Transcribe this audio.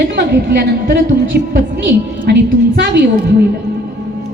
जन्म घेतल्यानंतर तुमची पत्नी आणि तुमचा वियोग होईल.